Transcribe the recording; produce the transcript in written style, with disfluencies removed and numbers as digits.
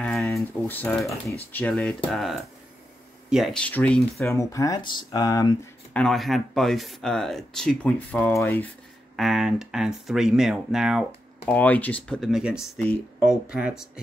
And also I think it's Gelid, yeah, extreme thermal pads. And I had both 2.5 and 3 mil. Now I just put them against the old pads.